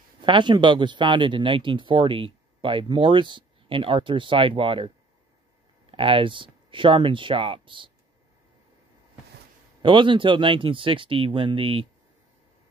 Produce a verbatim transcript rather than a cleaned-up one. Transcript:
Fashion Bug was founded in nineteen forty by Morris and Arthur Sidewater as Sharman Shops. It wasn't until nineteen sixty when the